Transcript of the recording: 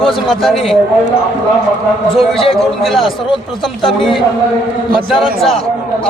मताने जो विजय करून दिला, सर्वप्रथमतः मी मतदारांचा.